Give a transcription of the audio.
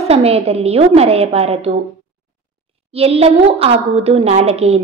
ಸಮಯದಲ್ಲಿಯೂ ಮರೆಯಬಾರದು. ಎಲ್ಲವೂ ಆಗುವುದು ನಾಲಗೆಯಿಂದ.